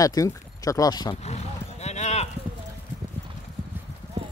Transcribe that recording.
Mehetünk, csak lassan.